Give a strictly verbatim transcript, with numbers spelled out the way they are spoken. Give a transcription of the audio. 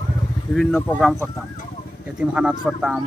বিভিন্ন প্রোগ্রাম করতাম, এতিমখানাত করতাম।